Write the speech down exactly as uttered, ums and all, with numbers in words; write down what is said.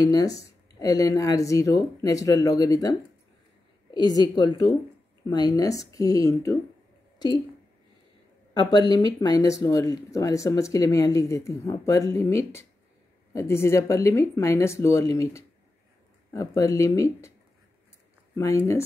Minus ln R zero natural logarithm is equal to minus k into T. Upper limit minus lower limit, तुम्हारे समझ के लिए मैं यहाँ लिख देती हूँ upper limit, this is upper limit minus lower limit, upper limit minus.